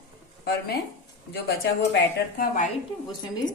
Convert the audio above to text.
और मैं जो बचा हुआ बैटर था वाइट, उसमें भी।